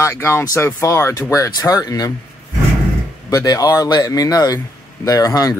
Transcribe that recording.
Not gone so far to where it's hurting them, but they are letting me know they are hungry.